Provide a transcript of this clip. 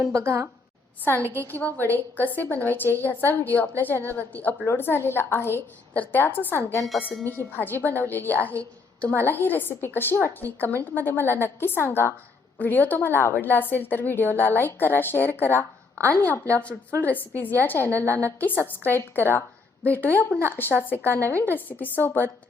बघा, सांडगे किंवा वडे कसे बनवायचे याचा व्हिडिओ आपल्या चॅनलवरती अपलोड झालेला आहे. तर त्याच सांडग्यांपासून मी ही भाजी बनवलेली आहे. तुम्हाला ही रेसिपी कशी वाटली कमेंटमध्ये मला नक्की सांगा. व्हिडिओ तुम्हाला आवडला असेल तर व्हिडिओला लाईक करा, शेअर करा आणि आपल्या फ्रुटफुल रेसिपीज या चॅनलला नक्की सबस्क्राईब करा. भेटूया पुन्हा अशाच एका नवीन रेसिपीसोबत.